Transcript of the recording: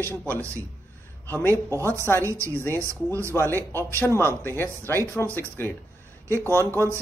Policy हमें बहुत सारी चीजें स्कूल्स वाले ऑप्शन मांगते हैं right from 6th grade कि कौन कौन से।